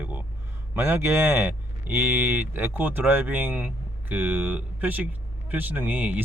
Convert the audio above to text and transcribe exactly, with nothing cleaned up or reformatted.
되고, 만약에 이 eco driving 그 표시 표시등이.